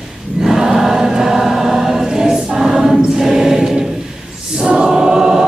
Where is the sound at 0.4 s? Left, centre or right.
Centre.